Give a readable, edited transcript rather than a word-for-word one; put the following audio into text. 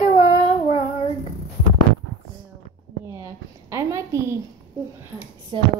So, yeah, I might be, so.